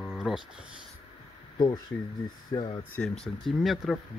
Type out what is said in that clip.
Рост 167 сантиметров.